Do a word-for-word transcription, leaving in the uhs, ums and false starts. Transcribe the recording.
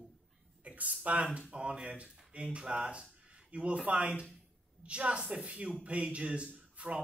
Expand on it in class. You will find just a few pages from